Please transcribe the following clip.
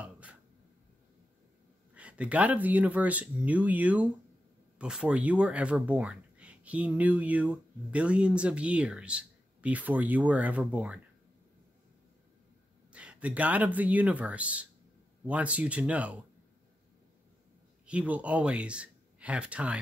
The God of the universe knew you before you were ever born. He knew you billions of years before you were ever born. The God of the universe wants you to know he will always have time.